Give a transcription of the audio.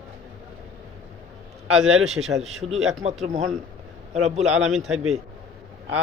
আজরাইলও শেষ হয়, শুধু একমাত্র মহান রব্বুল আলামিন থাকবে।